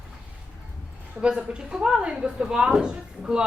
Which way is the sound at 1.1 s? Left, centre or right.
Centre.